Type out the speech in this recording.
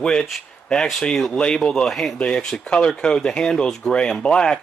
Which they actually label they actually color code the handles gray and black.